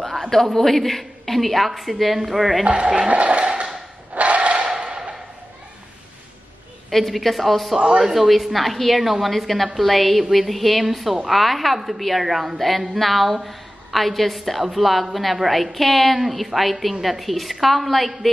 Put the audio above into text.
To avoid any accident or anything. It's because also Zoe is not here, no one is gonna play with him, so I have to be around. And now I just vlog whenever I can. If I think that he's calm like this.